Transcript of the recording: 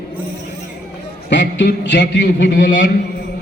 প্রাক্তন জাতীয় ফুটবলার।